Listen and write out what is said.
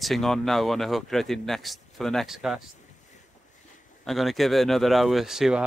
On now on a hook, ready next for the next cast. I'm going to give it another hour, see what